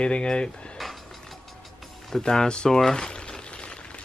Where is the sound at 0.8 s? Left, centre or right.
Centre.